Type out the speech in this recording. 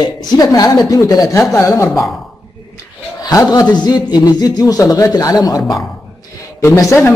سيبك من علامة 2 و3، هطلع علامة 4. هضغط الزيت ان الزيت يوصل لغاية العلامة 4. المسافة.